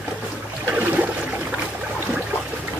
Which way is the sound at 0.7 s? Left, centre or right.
Right.